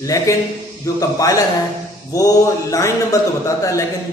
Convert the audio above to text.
लेकिन जो कंपाइलर है वो लाइन नंबर तो बताता है, लेकिन।